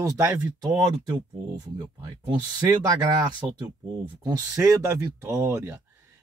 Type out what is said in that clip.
Dai vitória ao teu povo, meu Pai. Conceda a graça ao teu povo, conceda a vitória.